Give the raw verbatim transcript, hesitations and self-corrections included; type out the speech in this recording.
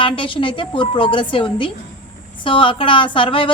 Plantation అయితే poor ప్రోగ్రెస్సే ఉంది. So అక్కడ సర్వైవల్.